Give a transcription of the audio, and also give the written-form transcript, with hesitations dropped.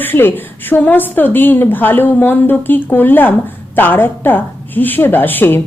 বসলে সমস্ত দিন ভালো মন্দ কি করলাম তার একটা হিসেব আসে।